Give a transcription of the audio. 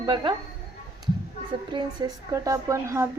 बघा, असं princess cut आपण हा.